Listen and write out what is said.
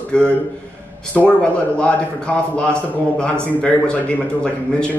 Good. Story, I like a lot of different conflict, a lot of stuff going on behind the scenes, very much like Game of Thrones, like you mentioned.